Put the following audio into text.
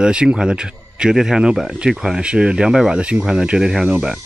新款的折叠太阳能板，这款是200瓦的新款的折叠太阳能板。